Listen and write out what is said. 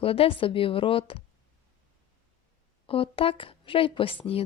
Кладе собі в рот. Отак вже й поснідав.